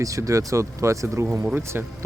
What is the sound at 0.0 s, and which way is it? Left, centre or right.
Speech, right.